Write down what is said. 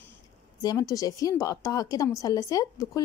زي ما أنتم شايفين بقطعها كده مثلثات بكل.